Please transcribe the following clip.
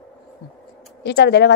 일자로 내려가.